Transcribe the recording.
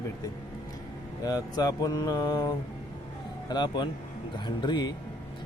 भेटते. ह्याला आपण घांडरी.